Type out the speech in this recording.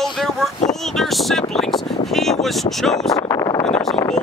There were older siblings, he was chosen. And there's a whole